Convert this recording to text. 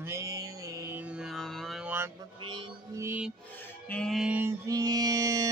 1, 2, 3.